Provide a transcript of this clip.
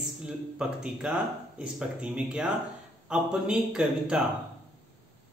इस पंक्ति में क्या, अपनी कविता।